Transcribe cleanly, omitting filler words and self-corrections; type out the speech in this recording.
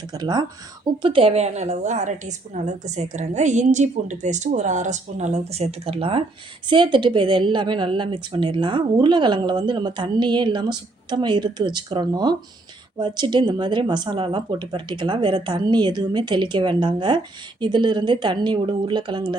சேர்த்துக்கலாம். உப்பு தேவையான அளவு அரை டீஸ்பூன் அளவுக்கு சேர்க்குறேங்க. இஞ்சி பூண்டு பேஸ்ட்டு ஒரு அரை ஸ்பூன் அளவுக்கு சேர்த்துக்கலாம். சேர்த்துட்டு இப்போ இதை எல்லாமே நல்லா மிக்ஸ் பண்ணிடலாம். உருளைக்கிழங்குல வந்து நம்ம தண்ணியே இல்லாமல் சுத்தமாக இருத்து வச்சுக்கிறணும். வச்சுட்டு இந்த மாதிரி மசாலாலாம் போட்டு பரட்டிக்கலாம். வேறு தண்ணி எதுவுமே தெளிக்க வேண்டாங்க. இதிலிருந்தே தண்ணி விடும் உருளைக்கிழங்குல.